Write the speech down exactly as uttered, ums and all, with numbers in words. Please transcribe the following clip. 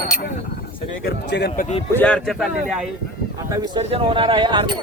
सगळे घरचे गणपती, पूजा अर्चा चाललेली आहे. आता विसर्जन होणार आहे. आरती.